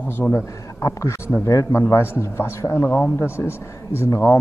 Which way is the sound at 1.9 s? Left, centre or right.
Left.